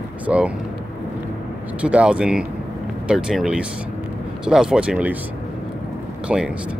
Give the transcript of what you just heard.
So 2013 release, 2014 release, cleansed.